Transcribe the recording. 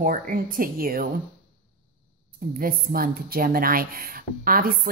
Important to you this month, Gemini. Obviously,